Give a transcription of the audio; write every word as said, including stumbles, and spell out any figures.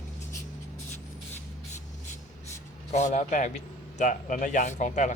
ก็แล้วแต่วิจารณญาณของแต่ละ